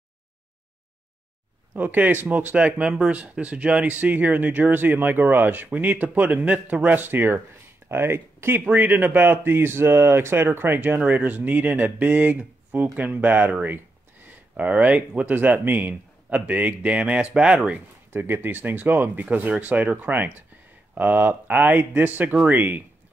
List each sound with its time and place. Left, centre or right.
1.7 s speech: right